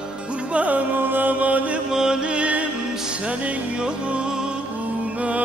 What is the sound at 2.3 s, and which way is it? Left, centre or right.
Music, right.